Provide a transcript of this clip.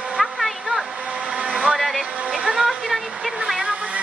堺のオーダーです。その後ろにつけるのが山越。